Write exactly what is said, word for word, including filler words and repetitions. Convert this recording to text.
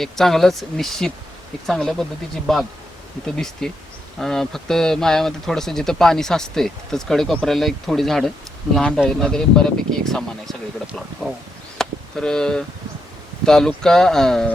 एक चांगलंच निश्चित एक चांगल्या पद्धतीची बाग इथं दिसते. अं, फक्त मायामध्ये थोडंसं जिथं पाणी साचतंय तिथंच कडेकोपऱ्याला एक थोडी झाडं लहान राहील, नाही तरी बऱ्यापैकी एक समान आहे सगळीकडे प्लॉट. हो. तर अं, तालुका अं,